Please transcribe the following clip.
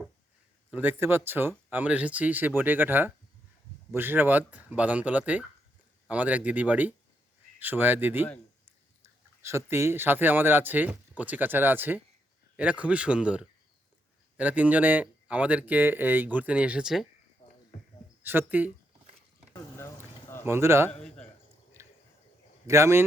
তোমরা দেখতে পাচ্ছ আমরা এসেছি সেই বটিয়াঘাটা বশিরাবাদ বাদামতলাতে, আমাদের এক দিদি বাড়ি, শোভায়া দিদি। সত্যি সাথে আমাদের আছে কচি কাচারা আছে, এরা খুবই সুন্দর। এরা তিনজনে আমাদেরকে এই ঘুরতে নিয়ে এসেছে। সত্যি বন্ধুরা, গ্রামীণ।